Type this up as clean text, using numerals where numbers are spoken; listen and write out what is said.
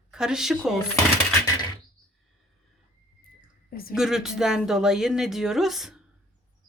Karışık olsun. Özür Gürültüden dolayı ne diyoruz?